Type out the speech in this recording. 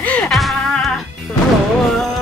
Ah!